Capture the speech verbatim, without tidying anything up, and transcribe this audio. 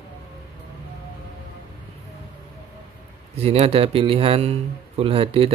Di sini ada pilihan Full H D.